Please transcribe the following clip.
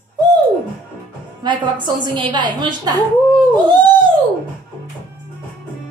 Vai, coloca o somzinho aí, vai. Onde tá? Uhul! Uhul!